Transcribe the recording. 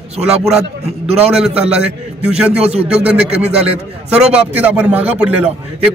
सोलापुरात दुरावलेलं चाललं आहे. दिवसेंदिवस उद्योगधंदे कमी झालेत. सर्व बाबतीत आपण मागं पडलेलो आहोत. हे.